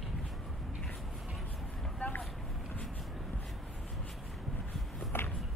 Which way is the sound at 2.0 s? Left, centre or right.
Left.